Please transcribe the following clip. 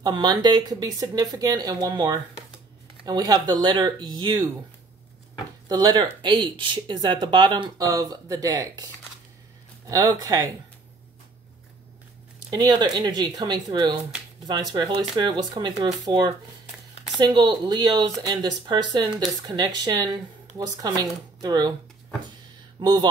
A Monday could be significant, and one more. And we have the letter U. The letter H is at the bottom of the deck. Okay. Any other energy coming through? Divine Spirit, Holy Spirit, what's coming through for single Leos and this person, this connection? What's coming through? Move